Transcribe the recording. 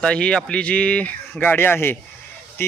आता ही आपली जी गाडी आहे ती.